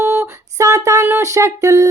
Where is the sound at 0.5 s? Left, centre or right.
Right.